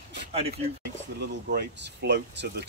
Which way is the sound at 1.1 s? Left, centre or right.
Right.